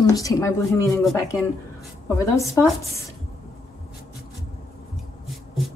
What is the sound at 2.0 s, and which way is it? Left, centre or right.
Speech, centre.